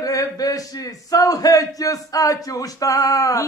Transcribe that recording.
Beşi sau hekis akuştan.